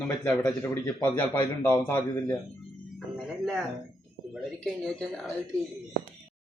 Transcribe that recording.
പറ്റില്ല. ഇവിടെ വെച്ചിട്ട് പിടിക്കും. അത് ചിലപ്പോൾ അതിലുണ്ടാവും സാധ്യതയില്ല. അങ്ങനെയല്ല, ഇവിടെ ഒരു കെണി വെച്ചാൽ ആളെ കിട്ടിയില്ലേ?